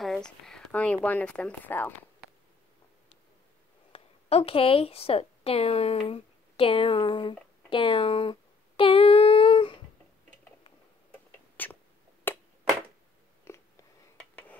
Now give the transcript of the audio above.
Because only one of them fell. Okay, so down, down, down, down.